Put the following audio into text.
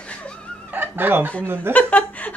내가 안 뽑는데?